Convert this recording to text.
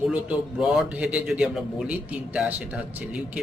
মূলত ব্রড হেডে যদি আমরা বলি তিনটা, সেটা হচ্ছে।